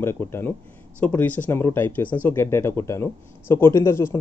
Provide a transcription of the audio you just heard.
కొట్టాను. సో ఇప్పుడు registration number type చేశాను. So get data కొట్టాను. సో కొట్టిన తర్వాత చూసుకుంటే.